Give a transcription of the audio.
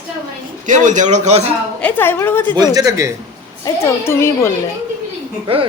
কে বলছে আমরা খাওয়াছি? এই তো আইবুড়ো ভাতই তো। বলছে কে? এই তো তুমিই বললে। হ্যাঁ।